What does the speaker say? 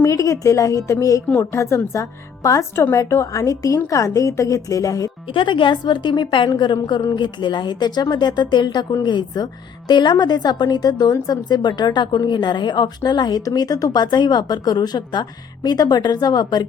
मीठ घेतलेलं आहे इथं मी एक मोठा चमचा, 5 टोमॅटो आणि 3 कांदे इथं घेतलेले आहेत. इथे आता गॅसवरती मी पॅन गरम करून घेतलेला आहे. त्याच्यामध्ये आता तेल टाकून घ्यायचं. तेलामध्येच आपण इथं 2 चमचे बटर टाकून घेणार आहे. ऑप्शनल आहे, तुम्ही इथं तुपाचाही वापर करू शकता. मी इथं बटरचा वापर.